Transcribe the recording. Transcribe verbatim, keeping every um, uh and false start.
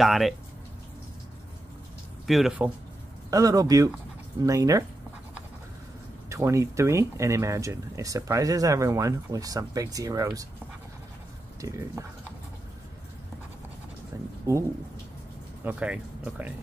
Got it. Beautiful. A little beaut. Niner. twenty-three. And imagine, it surprises everyone with some big zeros. Dude. And, ooh. Okay, okay.